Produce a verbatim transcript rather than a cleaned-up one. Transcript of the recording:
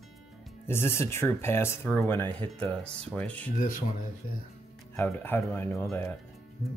Is this a true pass-through when I hit the switch? This one is, yeah. How do, how do I know that?